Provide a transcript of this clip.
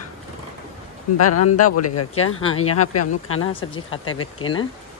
बरामदा बोलेगा क्या? हाँ, यहाँ पे हम लोग खाना सब्जी खाता है बैठ के ना।